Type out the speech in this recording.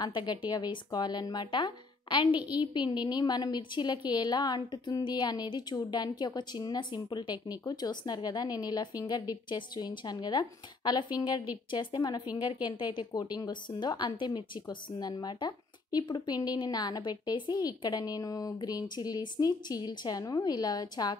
అంత గట్టిగా వేసుకోవాలన్నమాట. అండ్ ఈ పిండిని మన మిర్చీలకి ఎలా అంటుతుంది అనేది చూడడానికి ఒక చిన్న సింపుల్ టెక్నిక్ చూస్తున్నారు కదా, నేను ఇలా ఫింగర్ డిప్ చేసి చూపించాను కదా. అలా ఫింగర్ డిప్ చేస్తే మన ఫింగర్కి ఎంత అయితే కోటింగ్ వస్తుందో అంతే మిర్చికి వస్తుందన్నమాట. ఇప్పుడు పిండిని నానబెట్టేసి ఇక్కడ నేను గ్రీన్ చిల్లీస్ని చీల్చాను ఇలా చాకు.